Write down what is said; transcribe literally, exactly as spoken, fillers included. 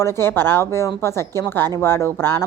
చే పరాభవింప శక్యము కానివాడు. ప్రాణం.